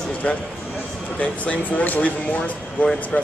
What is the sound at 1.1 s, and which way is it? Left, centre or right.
Speech, left.